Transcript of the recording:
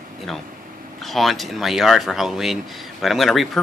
you know, haunt in my yard for Halloween. But I'm going to repurpose.